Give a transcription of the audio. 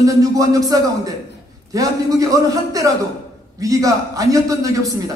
년 유구한 역사 가운데 대한민국이 어느 한때라도 위기가 아니었던 적이 없습니다.